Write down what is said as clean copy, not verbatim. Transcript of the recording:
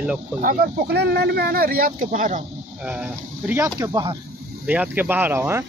अगर Poclain line में आना, रियाद के बाहर आओ। रियाद के बाहर। रियाद के बाहर आओ। हाँ।